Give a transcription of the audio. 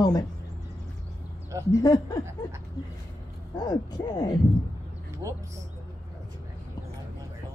Moment. Okay. Whoops.